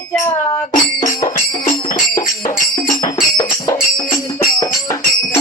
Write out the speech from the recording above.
(no speech)